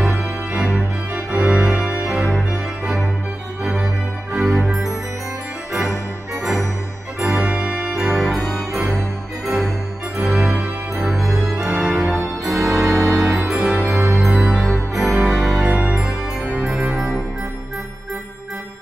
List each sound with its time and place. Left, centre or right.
0.2 s music: centre
2.0 s organ: centre
3.7 s music: centre
4.4 s music: centre
7.2 s music: centre
8.0 s music: centre
10.1 s music: centre
12.9 s music: right
13.2 s music: centre
15.8 s music: centre
16.6 s organ: centre